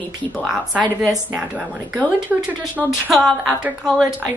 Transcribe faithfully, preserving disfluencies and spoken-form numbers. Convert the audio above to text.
People outside of this. Now, do I want to go into a traditional job after college? I